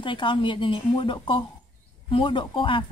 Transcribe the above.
ត្រីកោណមាត្រនេះ1ដកកុស1ដកកុសអា។